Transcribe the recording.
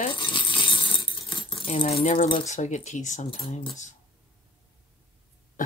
And I never look, so I get teased sometimes.